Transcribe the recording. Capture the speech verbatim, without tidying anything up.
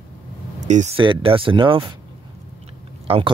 It said that's enough. I'm